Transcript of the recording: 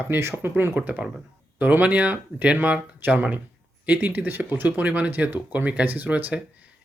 আপনি এই স্বপ্ন পূরণ করতে পারবেন। তো রোমানিয়া, ডেনমার্ক, জার্মানি এই তিনটি দেশে প্রচুর পরিমাণে যেহেতু কর্মী ক্রাইসিস রয়েছে,